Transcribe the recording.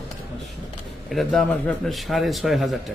এটার দাম আসবে আপনার 6,500 টাকা।